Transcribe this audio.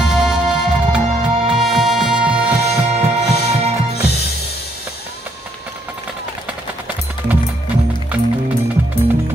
(no speech)